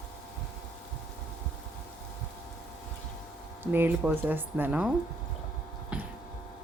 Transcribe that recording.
నీళ్ళు పోసేస్తున్నాను.